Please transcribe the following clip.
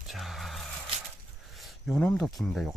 자, 요 놈도 깁니다.